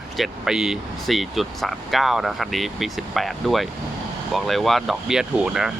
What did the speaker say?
7 ปี 4.39 นะคันนี้ปี 18 ด้วย บอกเลยว่าดอกเบี้ยถูกนะ